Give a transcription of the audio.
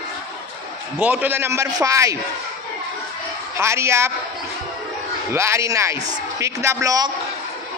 Go to the number 5. Hurry up. Very nice. Pick the block.